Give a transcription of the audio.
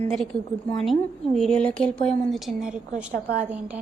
అందరికీ good morning. వీడియోలోకి వెళ్ళిపోయే ముందు చిన్న రిక్వెస్ట్ అప్ప, అదేంటంటే.